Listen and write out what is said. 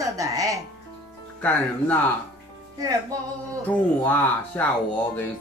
奶。干什么呢？是包。中午啊，下午给。